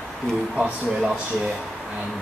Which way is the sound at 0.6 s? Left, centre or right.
Centre.